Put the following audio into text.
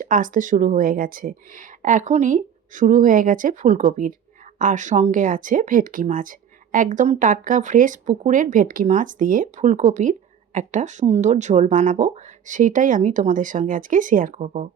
আসতে শুরু হয়ে গেছে। এখনই শুরু হয়ে গেছে ফুলকপির, আর সঙ্গে আছে ভেটকি মাছ। একদম টাটকা ফ্রেশ পুকুরের ভেটকি মাছ দিয়ে ফুলকপির একটা সুন্দর ঝোল বানাবো, সেইটাই আমি তোমাদের সঙ্গে আজকে শেয়ার করব।